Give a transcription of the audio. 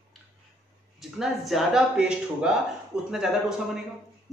जितना ज़्यादा पेस्ट होगा उतना ज़्यादा डोसा बनेगा।